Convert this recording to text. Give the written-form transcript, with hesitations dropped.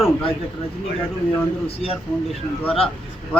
Doctor Rajani గారు, మేమందరూ CR foundation ద్వారా.